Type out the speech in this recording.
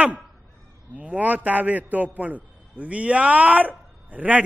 મોત આવે તો પણ we are ready.